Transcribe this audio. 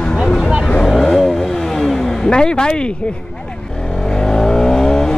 नहीं भाई।